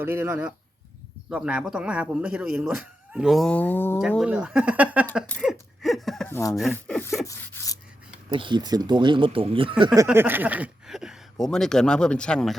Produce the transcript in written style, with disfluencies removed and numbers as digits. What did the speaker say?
เด้เนาะเนี่ย รอบหน้าบ่ต้องมาหาผมแล้วเฮ็ดเอาเองโลด โอ้ จักเบิดแล้ว วางเลย แต่ขีดเส้นตรงยังบ่ตรงอยู่ ผมไม่ได้เกิดมาเพื่อเป็นช่างนะครับ